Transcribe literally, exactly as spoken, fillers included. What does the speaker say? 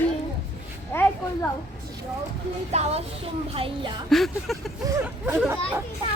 এই কই যাও? তাবাসসুম ভাইয়া।